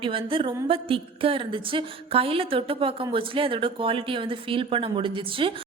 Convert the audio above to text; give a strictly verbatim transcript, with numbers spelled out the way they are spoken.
வந்து ரொம்ப திக்காக இருந்துச்சு. கையில் தொட்டு பார்க்கும் போச்சுலேயே அதோட குவாலிட்டியை வந்து ஃபீல் பண்ண முடிஞ்சிச்சு.